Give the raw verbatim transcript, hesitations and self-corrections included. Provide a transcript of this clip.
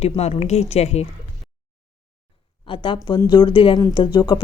टीप मारून घ्यायची आहे. आता आपण जोड दिल्यानंतर जो कपडा.